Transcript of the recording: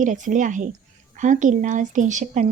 रचले आहे. हा किल्ला आज 350.